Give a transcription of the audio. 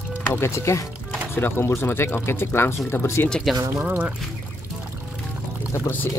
Oke cek ya, sudah kumpul semua cek. Oke cek, langsung kita bersihin cek, jangan lama-lama. Kita bersihin.